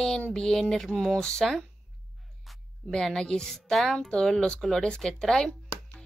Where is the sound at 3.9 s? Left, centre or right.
Centre.